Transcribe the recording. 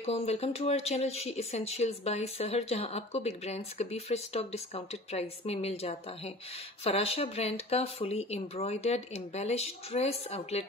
Welcome to our channel She Essentials by Sahar, जहां आपको big brands का भी fresh stock discounted price में मिल जाता है। फराशा ब्रांड का fully embroidered embellished dress outlet।